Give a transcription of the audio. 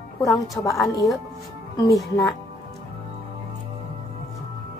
Urang cobaan ieu mihna.